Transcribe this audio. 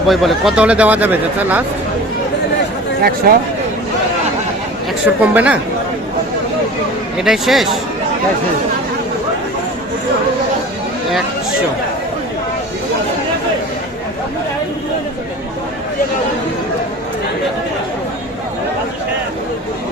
বলে কত হলে দেওয়া যাবে চাচা লাস্ট? 100। 100 কমবে না? এটাই শেষ? 100।